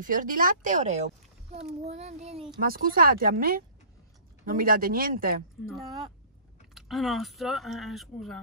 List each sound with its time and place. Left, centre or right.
0.0 s speech: right
6.7 s speech: centre